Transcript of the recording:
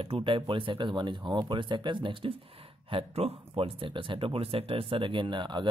Two type polysaccharides, one is homopolysaccharides, next is heteropolysaccharides. Heteropolysaccharides are again